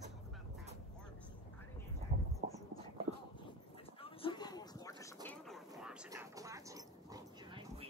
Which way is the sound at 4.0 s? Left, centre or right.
Centre.